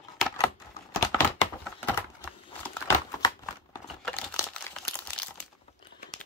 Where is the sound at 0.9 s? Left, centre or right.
Centre.